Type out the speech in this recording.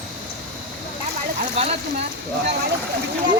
அது வழக்குமே.